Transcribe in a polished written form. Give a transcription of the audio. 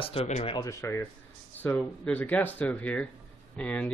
Stove, anyway, I'll just show you. So there's a gas stove here, and